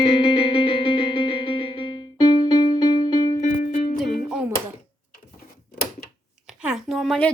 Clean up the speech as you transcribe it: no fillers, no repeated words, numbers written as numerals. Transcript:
Durun, olmadı. Ha, normale.